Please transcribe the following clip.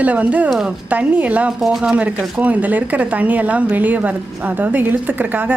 இதில் வந்து தண்ணி எல்லாம் போகாமல் இருக்கிறதுக்கும் இதில் இருக்கிற தண்ணியெல்லாம் வெளியே வர, அதாவது இழுத்துக்கிறதுக்காக.